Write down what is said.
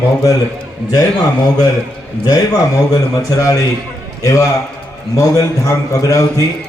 મોગલ, જય માં મોગલ, જય માં મોગલ મછરાળી એવા મોગલ ધામ કબરાઉથી.